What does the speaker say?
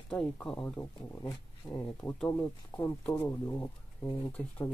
たいカードをこうね、ボトムコントロールを、適当に。